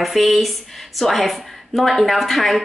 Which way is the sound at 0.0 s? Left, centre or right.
Centre.